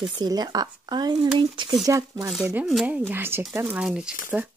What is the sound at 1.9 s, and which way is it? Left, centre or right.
Speech, right.